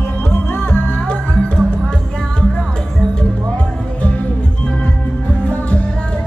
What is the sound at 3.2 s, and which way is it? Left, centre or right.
Music, centre.